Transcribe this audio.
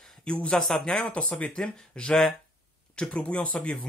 I uzasadniają to sobie tym, że czy próbują sobie